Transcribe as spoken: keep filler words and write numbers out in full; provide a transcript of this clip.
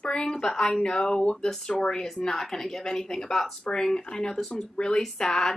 Spring, but I know the story is not going to give anything about spring. I know this one's really sad.